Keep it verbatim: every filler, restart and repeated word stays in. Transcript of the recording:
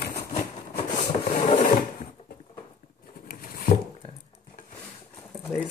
Okay. And they